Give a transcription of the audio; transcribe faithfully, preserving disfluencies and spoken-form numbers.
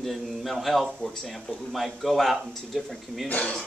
In mental health, for example, who might go out into different communities.